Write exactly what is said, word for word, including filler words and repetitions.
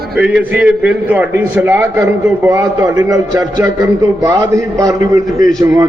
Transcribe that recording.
وی اسیں ایہہ بل تہاڈی صلاح کرن توں بعد، تہاڈے نال چرچا کرن توں بعد ہی پارلیمنٹ چ پیش ہوواں گے۔